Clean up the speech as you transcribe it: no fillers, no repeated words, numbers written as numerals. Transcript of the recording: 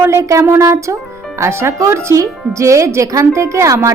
সকলে কেমন আছো? আশা করছি যে যেখান থেকে আমার